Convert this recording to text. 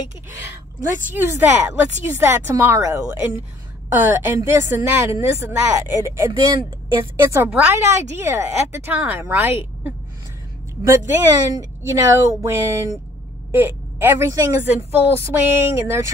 Let's use that. Let's use that tomorrow. And this and that and this and that. And then it's a bright idea at the time, right? But then, you know, when everything is in full swing and they're